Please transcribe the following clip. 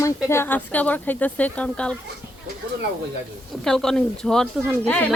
আজকে আবার খাইতেছে, কারণ কালকে অনেক ঝড় তুফান গেছিল।